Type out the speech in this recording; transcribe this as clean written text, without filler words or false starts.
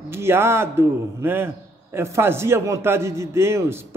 Guiado, né? Fazia a vontade de Deus.